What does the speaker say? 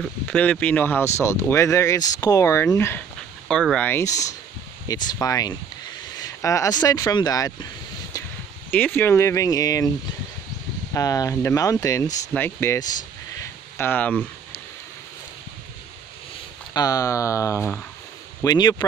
Filipino household. Whether it's corn or rice, it's fine. Aside from that, if you're living in the mountains like this, when you